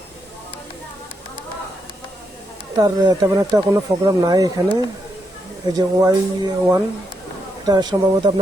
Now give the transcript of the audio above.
তার তেমন একটা কোনো প্রোগ্রাম নাই এখানে। এই যে Y1, এটা সম্ভবত আপনার।